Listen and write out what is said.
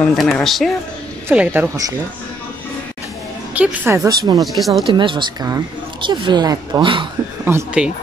Με την υγρασία, φύλαγε τα ρούχα σου, λέω. Και ήρθα εδώ στις μονωτικές να δω τιμές βασικά και βλέπω ότι